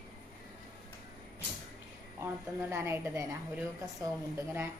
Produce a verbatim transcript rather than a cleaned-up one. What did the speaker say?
ഓണത്തുനിന്ന് ഇടാനായിട്ട് തേന ഒരു കസവുമുണ്ട് ഇങ്ങനെ.